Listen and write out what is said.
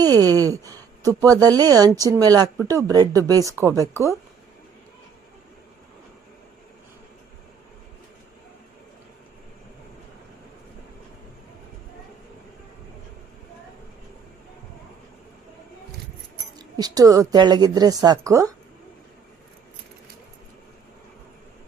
ತುಪ್ಪದಲ್ಲಿ ಹಂಚಿನ ಮೇಲೆ ಹಾಕ್ಬಿಟ್ಟು ಬ್ರೆಡ್ ಬೇಯಿಸ್ಕೋಬೇಕು. ಇಷ್ಟು ತೆಳ್ಳಗಿದ್ರೆ ಸಾಕು.